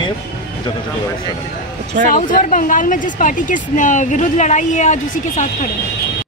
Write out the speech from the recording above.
যথাযথ ব্যবস্থা নেবে। साउथ और बंगाल में जिस पार्टी के विरुद्ध लड़ाई है, आज उसी के साथ खड़े हैं।